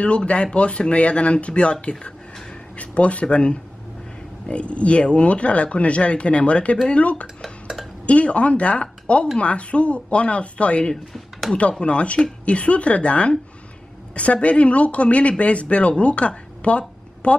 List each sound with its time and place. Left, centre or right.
0.0 s speech: left